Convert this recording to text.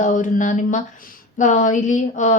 ಅವ್ರನ್ನ ನಿಮ್ಮ ಇಲ್ಲಿ.